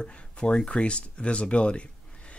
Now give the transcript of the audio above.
for increased visibility.